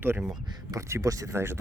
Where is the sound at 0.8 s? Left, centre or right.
Right.